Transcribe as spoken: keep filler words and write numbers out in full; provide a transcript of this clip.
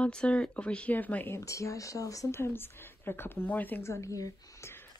Concert. Over here I have my A M T I shelf. Sometimes there are a couple more things on here.